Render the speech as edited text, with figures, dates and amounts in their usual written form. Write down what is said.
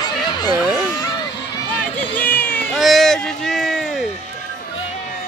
É. Vai, Didi! Aê, Didi!